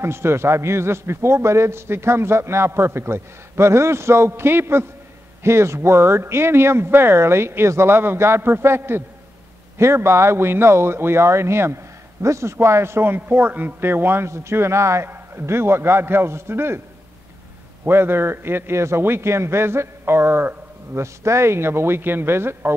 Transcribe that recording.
To us. I've used this before, but it comes up now perfectly. But whoso keepeth his word, in him verily is the love of God perfected. Hereby we know that we are in him. This is why it's so important, dear ones, that you and I do what God tells us to do. Whether it is a weekend visit or the staying of a weekend visit or